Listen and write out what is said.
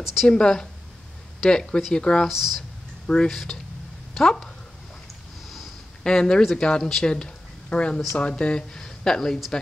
It's timber deck with your grass roofed top, and there is a garden shed around the side there that leads back.